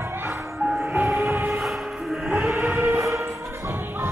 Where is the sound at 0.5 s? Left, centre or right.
Centre.